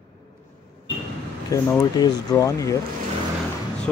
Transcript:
Okay, now it is drawn here.